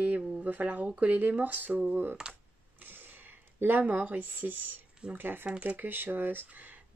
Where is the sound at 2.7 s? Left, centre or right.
Right.